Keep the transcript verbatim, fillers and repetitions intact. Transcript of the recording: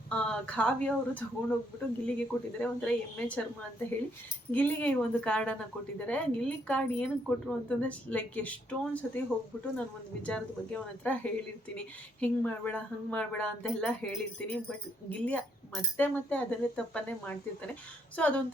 ಕಾವ್ಯ ಅವರು ತೊಗೊಂಡೋಗ್ಬಿಟ್ಟು ಗಿಲ್ಲಿಗೆ ಕೊಟ್ಟಿದ್ದಾರೆ. ಒಂಥರ ಎಮ್ಮೆ ಚರ್ಮ ಅಂತ ಹೇಳಿ ಗಿಲ್ಲಿಗೆ ಈ ಒಂದು ಕಾರ್ಡನ್ನು ಕೊಟ್ಟಿದ್ದಾರೆ. ಗಿಲ್ಲಿ ಕಾರ್ಡ್ ಏನಕ್ಕೆ ಕೊಟ್ಟರು ಅಂತಂದರೆ, ಲೈಕ್ ಎಷ್ಟೊಂದು ಸತಿ ಹೋಗ್ಬಿಟ್ಟು ನಾನು ಒಂದು ವಿಚಾರದ ಬಗ್ಗೆ ಅವನ ಹತ್ರ ಹೇಳಿರ್ತೀನಿ, ಹಿಂಗೆ ಮಾಡಬೇಡ, ಹಂಗೆ ಮಾಡಬೇಡ ಅಂತೆಲ್ಲ ಹೇಳಿರ್ತೀನಿ. ಬಟ್ ಗಿಲ್ಲಿ ಮತ್ತೆ ಮತ್ತೆ ಅದನ್ನೇ ತಪ್ಪನ್ನೇ ಮಾಡ್ತಿರ್ತಾನೆ. ಸೊ ಅದೊಂಥರ.